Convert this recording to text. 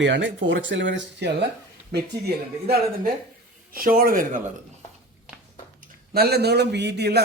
ആണ്. 4XL വരെ stitch ചെയ്യാനുള്ള മെറ്റീരിയൽ ഉണ്ട്. ഇതാണ് ഇതിന്റെ ഷോൾ വരുന്നുള്ളത്. നല്ല നീളം വീതിയുള്ള.